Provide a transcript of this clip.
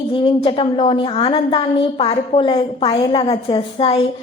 జీవించటంలోని ఆనందాన్ని పారిపోయేలాగా చేస్తాయి.